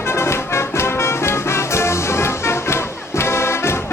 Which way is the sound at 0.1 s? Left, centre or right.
Left.